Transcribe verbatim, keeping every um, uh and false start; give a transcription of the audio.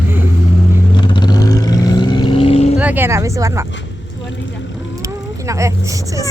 เลิกแกน่ะไปสวนบ่ สวนนี่จ้ะ พี่น้องเอ้ยซื้อ